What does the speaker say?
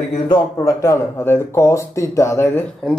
ഇത് dot product ആണ്. അതായത് കോസ് തീറ്റ, അതായത്.